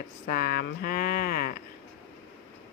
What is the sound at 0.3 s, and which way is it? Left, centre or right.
Speech, left.